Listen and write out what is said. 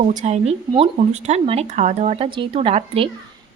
পৌঁছায়নি। মূল অনুষ্ঠান মানে খাওয়া দাওয়াটা যেহেতু রাত্রে।